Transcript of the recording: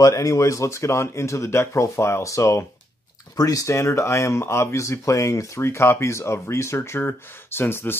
But anyways, let's get on into the deck profile. So pretty standard. I am obviously playing 3 copies of Researcher since this